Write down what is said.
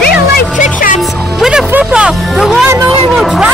Real life trick shots with a football. The lawnmower will drop.